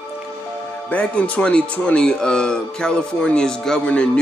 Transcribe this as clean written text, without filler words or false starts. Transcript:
Back in 2020, California's Governor